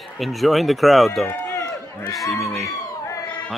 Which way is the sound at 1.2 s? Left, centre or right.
Left.